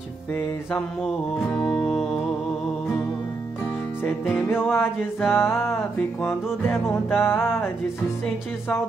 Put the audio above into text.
Te fez amor. Cê tem meu WhatsApp, quando der vontade, se sente saudade.